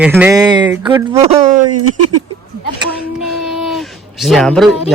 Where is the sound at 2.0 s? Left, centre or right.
Right.